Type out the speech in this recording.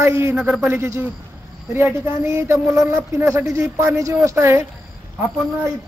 ही नगरपालिकेची. तर या ठिकाणी त्या मुलांना पिण्यासाठी जी पाण्याची व्यवस्था आहे, आपण.